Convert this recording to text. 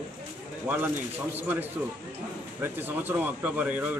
వాళ్ళని సంస్మరిస్తూ ప్రతి సంవత్సరం అక్టోబర్ 20.